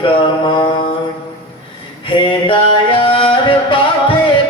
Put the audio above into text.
কামাই। হেদায়ার পথে।